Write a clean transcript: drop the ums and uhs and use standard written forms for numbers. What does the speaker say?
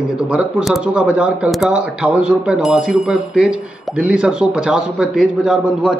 तो भरतपुर सरसों का बाजार कल का 5800 रुपये, 89 रुपये तेज। दिल्ली सरसों 50 रुपये तेज बाजार बंद हुआ।